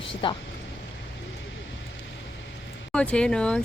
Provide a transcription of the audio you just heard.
봅시다. 쟤는.